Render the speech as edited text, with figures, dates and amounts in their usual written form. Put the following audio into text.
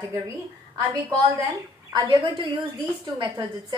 Category, and we call them, and we are going to use these two methods itself.